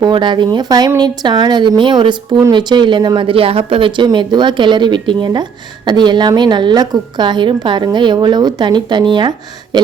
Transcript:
போடாதீங்க. 5 மினிட்ஸ் ஆனதுமே ஒரு ஸ்பூன் வச்சோ இல்லை இந்த மாதிரி அகப்பை வச்சோ மெதுவாக கிளறி விட்டிங்கன்னா அது எல்லாமே நல்லா குக் ஆகிரும். பாருங்கள் எவ்வளவு தனித்தனியாக.